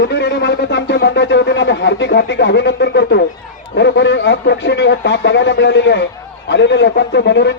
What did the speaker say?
दोन्ही रेडे मालकाचं आमच्या मंडळाच्या वतीने आम्ही हार्दिक हार्दिक अभिनंदन करतो. खरोखर एक अप्रेक्षणीय टाप बघायला मिळालेली आहे. आलेल्या लोकांचं मनोरंजन.